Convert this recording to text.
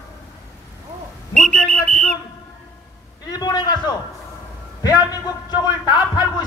문재인이가 지금 일본에 가서 대한민국 쪽을 다 팔고.